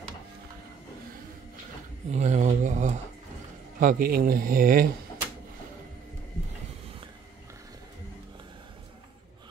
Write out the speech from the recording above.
Now I've got to plug it in here.